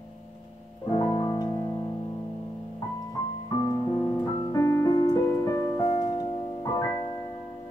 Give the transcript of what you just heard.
(no speech)